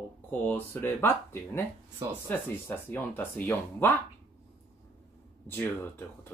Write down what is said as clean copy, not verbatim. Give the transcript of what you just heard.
こうすればっていうね。そうそう。 1たす1たす4たす4は10ということ。